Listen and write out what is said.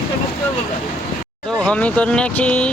તો હમી કરી નાખી.